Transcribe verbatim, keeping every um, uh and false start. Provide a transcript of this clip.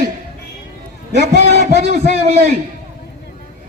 FIR பதிவு செய்யவில்லை.